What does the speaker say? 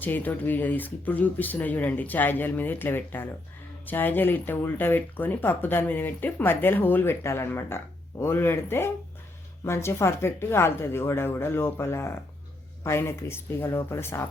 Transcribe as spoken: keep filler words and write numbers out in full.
చేయితోటి video తీసుకు ఇప్పుడు చూపిస్తున్నా చూడండి, చాయ్ జాలి మీద ఎట్లా పెట్టాలో. చాయ్ జాలి ఇట్లా ఉల్టా పెట్టుకొని పప్పు దాని మీద పెట్టి మధ్యలో హోల్ పెట్టాలన్నమాట. హోల్ పెడితే మంచిగా పర్ఫెక్ట్గా కాలుతుంది వడ కూడా, లోపల పైన క్రిస్పీగా లోపల సాఫ్ట్.